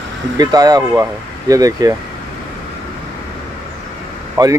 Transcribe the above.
बिताया हुआ है। ये देखिए, और।